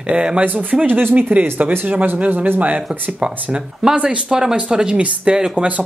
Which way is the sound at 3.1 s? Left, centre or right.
Right.